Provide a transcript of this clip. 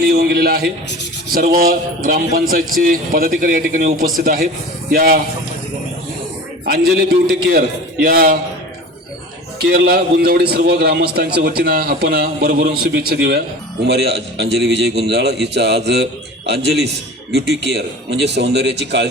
येऊन गेलेला आहे. सर्व ग्रामपंचायतचे पदाधिकारी या ठिकाणी उपस्थित आहेत. या अंजली ब्युटी केअर या केअरला गुंजाळवाडी सर्व ग्रामस्थांच्या वतीनं आपण भरभरून शुभेच्छा देऊया. कुमारी अंजली विजय गुंजाळ हिचा आज अंजलीस ब्युटी केअर म्हणजे सौंदर्याची काळजी.